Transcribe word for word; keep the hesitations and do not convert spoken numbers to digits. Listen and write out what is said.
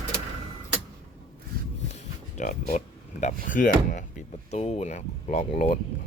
จอดรถดับเครื่องนะ ปิดประตูนะ ล็อกรถ